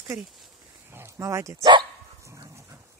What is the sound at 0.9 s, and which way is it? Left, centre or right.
Speech, right.